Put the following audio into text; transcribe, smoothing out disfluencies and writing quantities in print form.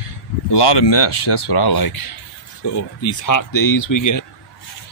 A lot of mesh, that's what I like. So these hot days we get,